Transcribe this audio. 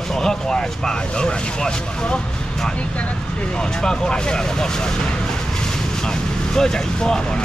大口大的100个，好来，鱼脯100，来，哦，100块来，来，外口大100，来，过食鱼脯啊无来。